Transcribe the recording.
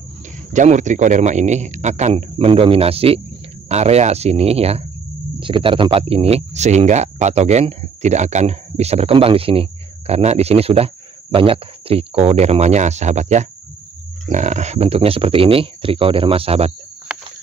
Jamur trichoderma ini akan mendominasi area sini ya, sekitar tempat ini, sehingga patogen tidak akan bisa berkembang di sini karena di sini sudah banyak trichodermanya sahabat ya. Nah, bentuknya seperti ini trichoderma sahabat.